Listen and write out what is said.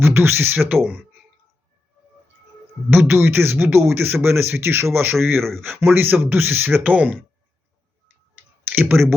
В Дусі Святому. Будуйте, збудовуйте себе найсвятішою вашою вірою. Моліться в Дусі Святому і перебувайте.